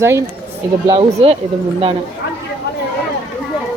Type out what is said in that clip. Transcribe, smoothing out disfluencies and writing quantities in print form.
Design. இது blouse, இது முந்தானை.